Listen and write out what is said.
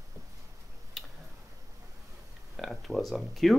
That was on cue.